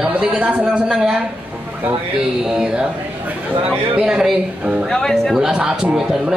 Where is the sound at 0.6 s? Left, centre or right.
Right.